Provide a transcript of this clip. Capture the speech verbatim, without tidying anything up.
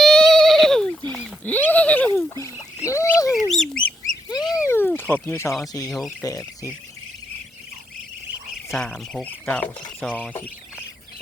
ครบอยู่สองสี่หกแปดสิบ สามหกเก้าสิบสองสิบ